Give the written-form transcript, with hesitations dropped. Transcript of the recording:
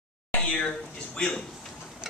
Year is Willie.